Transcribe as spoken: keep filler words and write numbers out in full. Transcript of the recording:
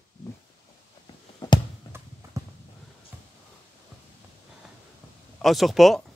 Elle sort pas.